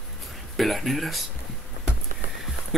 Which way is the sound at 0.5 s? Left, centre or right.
Centre.